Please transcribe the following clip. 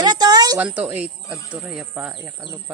1 to 8, adto ra ya pa, ya kalupa.